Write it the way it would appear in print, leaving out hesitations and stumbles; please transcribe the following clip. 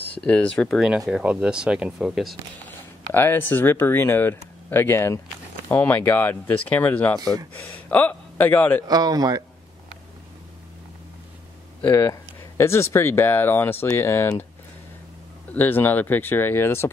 Is Ripperino here? Hold this so I can focus. IS is Ripperino'd again. Oh my god, this camera does not focus. Oh, I got it. Oh my. It's just pretty bad, honestly, and there's another picture right here. This will